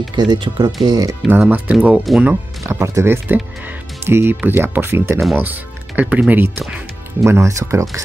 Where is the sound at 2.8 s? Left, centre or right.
Right.